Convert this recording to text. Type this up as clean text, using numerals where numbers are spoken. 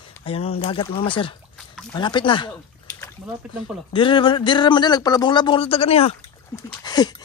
Ayun ang dagat, mga master. Malapit na. Malapit lang pala. Dire man din nagpalabong-labong sa taga niya.